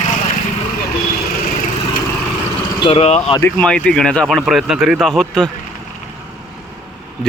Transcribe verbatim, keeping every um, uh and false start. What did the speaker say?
तर अधिक माहिती घेण्याचा आपण प्रयत्न करीत आहोत.